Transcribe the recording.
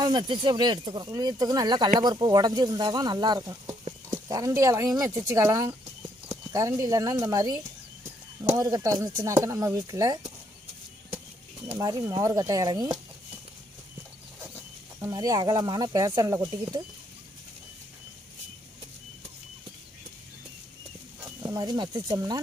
மெத்திச்சு அப்படியே எடுத்துக்கிறோம். புளியத்துக்கு நல்லா கடலப்பருப்பு உடஞ்சிருந்தால் தான் நல்லாயிருக்கும். கரண்டி அளவையும் மெத்திச்சுக்கலாம். கரண்டி இல்லைன்னா இந்த மாதிரி மோர் கட்டை இருந்துச்சுனாக்கா நம்ம வீட்டில் இந்த மாதிரி மோர் கட்டை இறங்கி இந்த மாதிரி அகலமான பேசனில் கொட்டிக்கிட்டு இந்த மாதிரி மத்திச்சோம்னா.